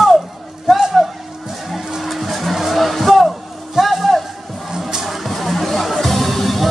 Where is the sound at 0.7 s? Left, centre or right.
Centre.